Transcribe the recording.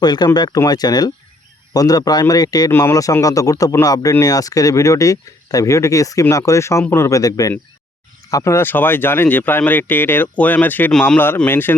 Welcome back to my channel. বন্ধুরা, primary TET মামলা সংক্রান্ত গুরুত্বপূর্ণ আপডেট নিয়ে আজকের এই ভিডিওটি, তাই ভিডিওটিকে স্কিপ না করে সম্পূর্ণরূপে দেখবেন। আপনারা সবাই জানেন যে প্রাইমারি টেটের ওএমআর শিট মামলার মেনশন।